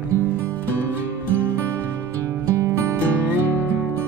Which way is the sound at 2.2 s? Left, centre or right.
Right.